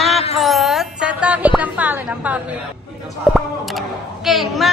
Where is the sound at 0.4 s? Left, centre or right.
Centre.